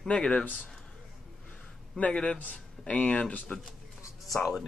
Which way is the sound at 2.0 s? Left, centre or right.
Left.